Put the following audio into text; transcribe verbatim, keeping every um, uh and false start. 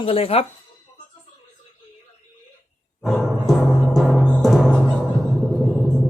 กันเลยครับ